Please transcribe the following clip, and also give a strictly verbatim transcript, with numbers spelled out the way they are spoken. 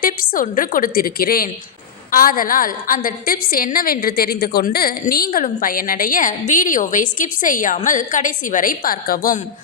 Tips ஒன்று கொடுத்திருக்கிறேன். ஆதலால் அந்த டிப்ஸ் என்னவென்று தெரிந்து கொண்டு நீங்களும் பயனடைய வீடியோவை ஸ்கிப் செய்யாமல் கடைசி வரை பார்க்கவும்.